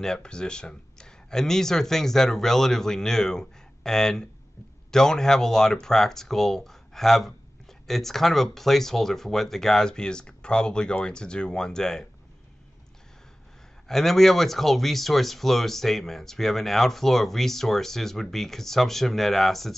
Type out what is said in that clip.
Net position. And these are things that are relatively new and don't have a lot of practical, it's kind of a placeholder for what the GASB is probably going to do one day. And then we have what's called resource flow statements. We have an outflow of resources would be consumption of net assets.